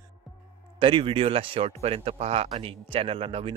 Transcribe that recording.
तरी व्हिडिओला शेवटपर्यंत पहा आणि चॅनलला नवीन.